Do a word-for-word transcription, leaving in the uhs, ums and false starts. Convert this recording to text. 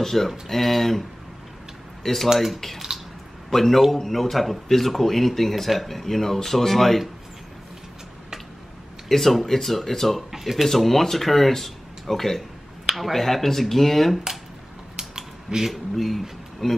And it's like, but no, no type of physical anything has happened, you know. So it's mm-hmm. like, it's a, it's a, it's a, if it's a once occurrence, okay. Okay. If it happens again, we, we, I mean,